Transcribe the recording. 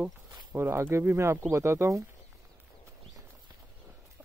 और आगे भी मैं आपको बताता हूँ।